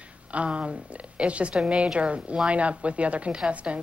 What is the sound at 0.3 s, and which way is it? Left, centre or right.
A woman's voice, right.